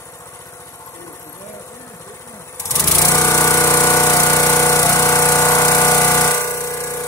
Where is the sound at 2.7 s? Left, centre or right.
Left.